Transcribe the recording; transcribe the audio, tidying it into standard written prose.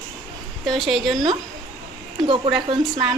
তো সেই জন্য গোপুর এখন স্নান।